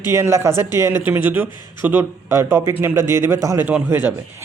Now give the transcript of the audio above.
TN লেখা আছে, টিএনে তুমি যদি শুধু টপিক নেমটা দিয়ে দিবে তাহলে তোমার হয়ে যাবে।